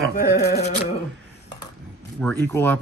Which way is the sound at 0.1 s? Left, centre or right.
Left.